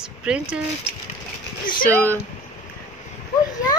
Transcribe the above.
Printed. So Oh yeah.